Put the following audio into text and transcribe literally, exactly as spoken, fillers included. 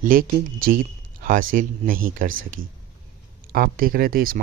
लेकिन जीत हासिल नहीं कर सकी। आप देख रहे थे।